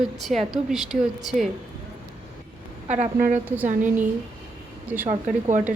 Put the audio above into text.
হচ্ছে, এত বৃষ্টি হচ্ছে। আর আপনারা তো জানেনই যে সরকারি কোয়ার্টার।